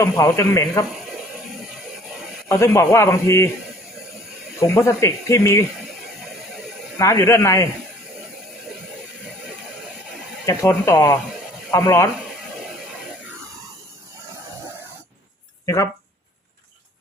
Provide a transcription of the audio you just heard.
มเผาจนเหม็นครับ เราถึงบอกว่าบางที ถุงพลาสติกที่มี น้ำอยู่ด้านใน จะทนต่อความร้อน นี่ครับ